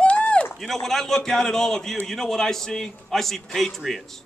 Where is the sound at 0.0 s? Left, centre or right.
Left.